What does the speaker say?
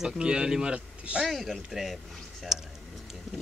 Pakai 500. Kalau travel di sana.